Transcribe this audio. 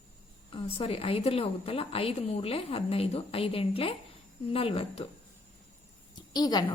ಸಾರಿ, ಐದರಲ್ಲೇ ಹೋಗುತ್ತಲ್ಲ, 5 ಮೂರಲೆ 15, 5 ಎಂಟ್ಲೆ 40. ಈಗ ನೋಡಿ.